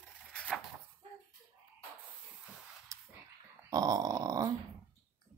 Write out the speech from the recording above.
Aww.